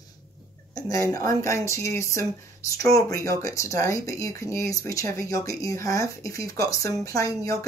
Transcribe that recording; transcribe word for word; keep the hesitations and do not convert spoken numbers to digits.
And then I'm going to use some strawberry yoghurt today, but you can use whichever yoghurt you have. If you've got some plain yoghurt,